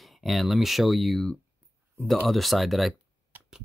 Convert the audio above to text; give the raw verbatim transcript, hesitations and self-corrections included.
And let me show you the other side that I